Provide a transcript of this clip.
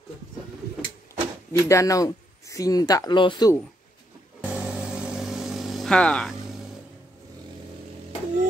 Di Danau Sintak Losu. Ha.